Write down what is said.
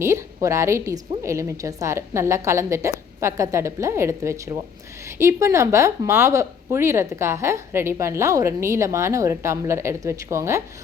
நீர், ஒரு அரை டீஸ்பூன் எலுமிச்சை சாறு நல்லா கலந்துட்டு பக்கத்தடுப்பில் எடுத்து வச்சுருவோம். இப்போ நம்ம மாவை புழியறதுக்காக ரெடி பண்ணலாம். ஒரு நீளமான ஒரு டம்ளர் எடுத்து வச்சுக்கோங்க.